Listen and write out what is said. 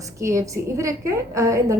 KFC ഇവരൊക്കെ എന്താണ്?